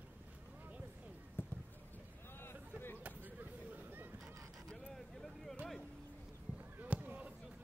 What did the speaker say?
Julle drie alright.